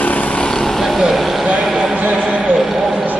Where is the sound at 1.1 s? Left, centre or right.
Centre.